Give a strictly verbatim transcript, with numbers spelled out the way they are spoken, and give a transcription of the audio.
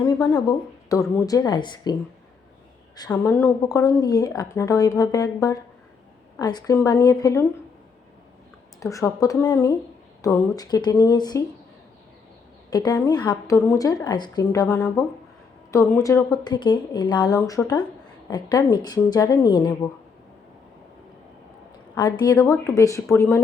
আমি বানাবো তরমুজের আইসক্রিম। সামান্য উপকরণ দিয়ে আপনারাও এভাবে একবার আইসক্রিম বানিয়ে ফেলুন। তো সব প্রথমে আমি তরমুজ কেটে নিয়েছি। এটা আমি হাফ তরমুজের আইসক্রিমটা বানাবো। তরমুজের ওপর থেকে এই লাল অংশটা একটা মিক্সিং জারে নিয়ে নেব, আর দিয়ে দেবো একটু বেশি পরিমাণে।